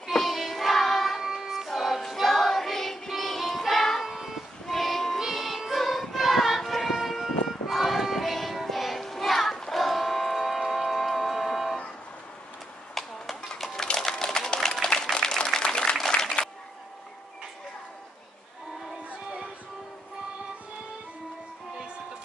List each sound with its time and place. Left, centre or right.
0.1 s music: centre
1.2 s music: centre
1.7 s choir: centre
3.2 s music: centre
4.1 s music: centre
13.9 s a sound: centre